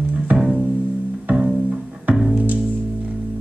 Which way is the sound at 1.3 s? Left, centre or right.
Right.